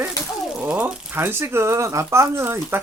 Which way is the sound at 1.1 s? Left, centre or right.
Right.